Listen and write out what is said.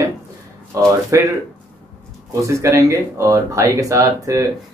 और फिर कोशिश करेंगे और भाई के साथ।